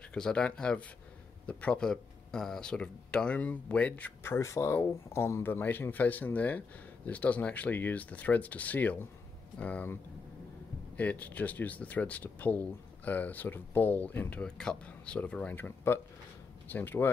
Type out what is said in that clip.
Because I don't have the proper sort of dome wedge profile on the mating face in there. This doesn't actually use the threads to seal. It just uses the threads to pull a sort of ball into a cup sort of arrangement, but it seems to work.